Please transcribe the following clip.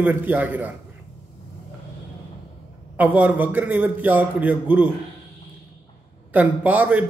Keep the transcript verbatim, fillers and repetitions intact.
நிவர்த்தி ஆகிறார். அவ்வாறு வக்ர நிவர்த்தி ஆகக்கூடிய குரு தன் பார்வை